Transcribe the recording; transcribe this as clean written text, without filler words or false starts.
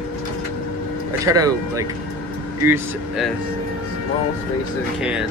I try to use as small space as I can.